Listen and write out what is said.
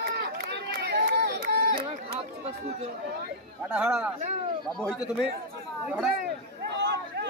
বাবু হইতে তুমি।